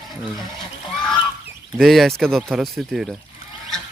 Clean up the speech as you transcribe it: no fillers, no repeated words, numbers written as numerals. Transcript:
দেই আজকে দত্তার স্থিতি এটা।